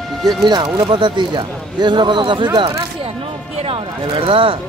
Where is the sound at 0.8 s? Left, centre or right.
Right.